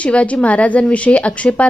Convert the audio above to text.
शिवाजी महाराजांविषयी आक्षेपार्ह.